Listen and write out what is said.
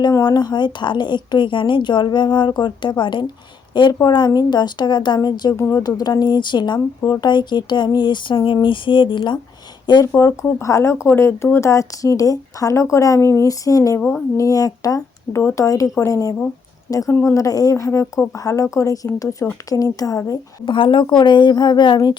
মনে হয় তাহলে একটু এখানে জল ব্যবহার করতে পারেন। এরপর আমি 10 টাকা দামের যে গুঁড়ো দুধটা নিয়েছিলাম পুরোটাই কেটে আমি এর সঙ্গে মিশিয়ে দিলাম। এরপর খুব ভালো করে দুধ আর চিঁড়ে ভালো করে আমি মিশিয়ে নেব, নিয়ে একটা ডো তৈরি করে নেব। দেখুন বন্ধুরা, এইভাবে খুব ভালো করে কিন্তু চটকে নিতে হবে। ভালো করে এইভাবে আমি।